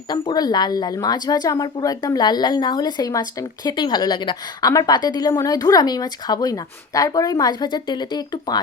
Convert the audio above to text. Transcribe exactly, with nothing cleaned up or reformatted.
একদম পুরো লাল লাল মাছ ভাজা আমার পুরো একদম লাল লাল না হলে সেই মাছটা আমি খেতেই ভালো লাগে না। আমার পাতে দিলে মনে হয় ধুর, আমি এই মাছ খাবোই না। তারপর ওই মাছ ভাজার তেলেতেই একটু।